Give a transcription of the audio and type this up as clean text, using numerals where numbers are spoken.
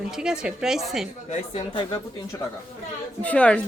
ঠিক আছে, price same. Price same থাকবে আপু 300 টাকা। শিওর।